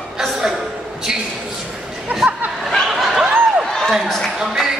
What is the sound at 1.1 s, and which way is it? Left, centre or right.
Speech, centre.